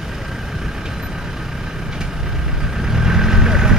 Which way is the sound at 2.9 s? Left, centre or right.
Centre.